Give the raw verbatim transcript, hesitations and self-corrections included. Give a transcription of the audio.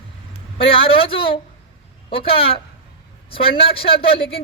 మరి ఆ రోజు ఒక స్వర్ణాక్షరాలతో లిఖించ.